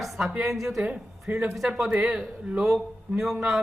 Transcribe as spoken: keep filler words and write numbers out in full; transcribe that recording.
Safia এনজিওতে field officer পদে লোক নিয়োগ নেওয়া।